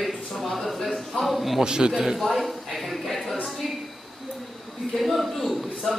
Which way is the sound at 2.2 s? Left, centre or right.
Centre.